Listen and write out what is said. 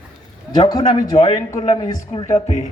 যখন আমি জয়েন করলাম এই স্কুলটাতে।